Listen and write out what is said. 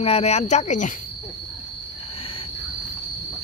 Nghề này ăn chắc rồi nhỉ.